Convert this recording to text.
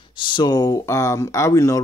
So I will not